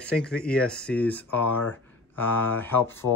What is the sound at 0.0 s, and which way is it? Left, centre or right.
Speech, centre.